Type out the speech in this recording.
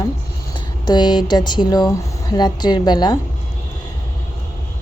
তো এটা ছিল রাত্রের বেলা।